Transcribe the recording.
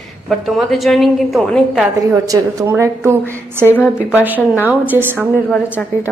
But তোমাদের joining কিন্তু অনেক তাড়াতাড়ি হচ্ছে, তো তোমরা একটু সেইভাবে প্রিপারেশান নাও যে সামনের বারে চাকরিটা।